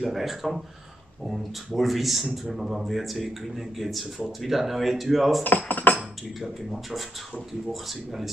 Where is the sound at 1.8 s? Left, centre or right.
Centre.